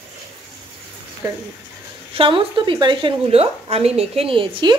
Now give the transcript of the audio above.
সমস্ত প্রিপারেশনগুলো আমি মেখে নিয়েছি।